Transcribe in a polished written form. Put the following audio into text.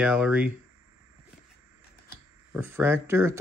Gallery Refractor,